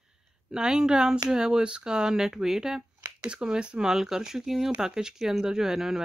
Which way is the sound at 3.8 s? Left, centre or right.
Centre.